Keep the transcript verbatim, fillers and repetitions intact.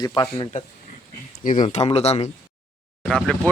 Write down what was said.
पाच मिनिटात इथून थांबलोत आम्ही. तर आपले.